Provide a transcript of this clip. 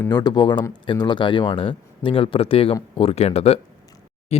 മുന്നോട്ട് പോകണം എന്നുള്ള കാര്യമാണ് നിങ്ങൾ പ്രത്യേകം ഓർക്കേണ്ടത്.